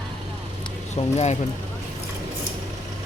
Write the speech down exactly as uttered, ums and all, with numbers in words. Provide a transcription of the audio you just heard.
ส่งยายเพิ่น